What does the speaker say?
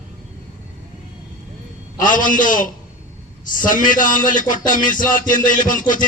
ಆ ಒಂದು ಸಂವಿಧಾನದಲ್ಲಿ ಕೊಟ್ಟ ಮೀಸಲಾತಿಯಿಂದ ಇಲ್ಲಿ ಬಂದು ಕೂತಿದ್ದೀರಿ.